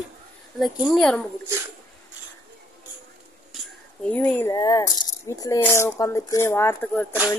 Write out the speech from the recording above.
அதில் இந்தியா ரொம்ப பிடிச்சிருக்கு. யூஏயில் வீட்டிலேயே உட்காந்துட்டு வாரத்துக்கு ஒருத்தர்.